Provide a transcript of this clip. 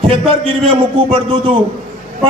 ખેતર ગીરવે મૂકવું પડતું હતું. પણ